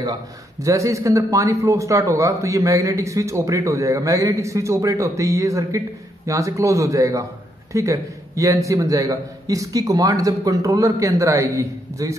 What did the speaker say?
जैसे इसके अंदर पानी फ्लो स्टार्ट होगा तो ये magnetic switch operate हो जाएगा। Magnetic switch operate होते ही ये सर्किट यहाँ से क्लोज हो जाएगा, ठीक है, ये एनसी बन जाएगा। इसकी कमांड जब कंट्रोलर के अंदर आएगी, जो इस